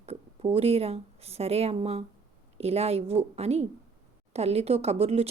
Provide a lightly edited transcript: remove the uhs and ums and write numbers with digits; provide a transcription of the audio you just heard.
పూరీరా. సరే అమ్మా, ఇలా ఇవ్వు అని తల్లితో కబుర్లు.